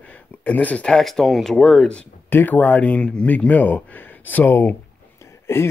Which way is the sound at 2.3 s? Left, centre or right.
Left.